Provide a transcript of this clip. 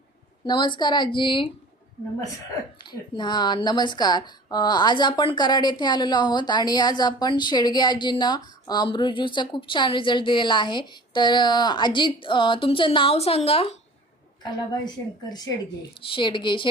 नमस्कार आजी. नमस्कार. हा, नमस्कार. आज आपण कराड येथे आलेलो आहोत आणि आज आपण शेडगे आजींना अमृत ज्यूसचा खूप छान रिझल्ट दिलेला आहे. तर आजी, तुमचं नाव सांगा. कलाबाई शंकर शेडगे. शेडगे.